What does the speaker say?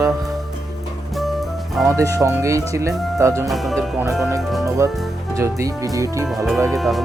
আমাদের সঙ্গেই ছিলেন, তার জন্য আপনাদেরকে অনেক অনেক ধন্যবাদ। যদি ভিডিওটি ভালো লাগে তাহলে।